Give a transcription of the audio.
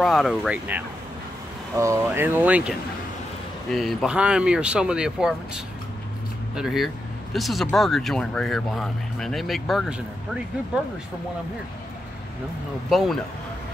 Right now, in Lincoln. And behind me are some of the apartments that are here. This is a burger joint right here behind me. Man, they make burgers in there. Pretty good burgers from what I'm hearing. You know, Bono.